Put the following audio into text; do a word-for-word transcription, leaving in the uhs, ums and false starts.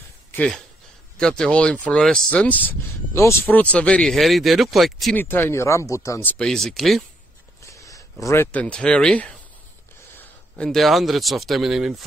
Okay, got the whole inflorescence. Those fruits are very hairy. They look like teeny tiny rambutans, basically. Red and hairy. And there are hundreds of them in an